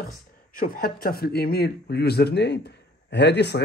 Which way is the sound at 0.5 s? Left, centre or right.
Left.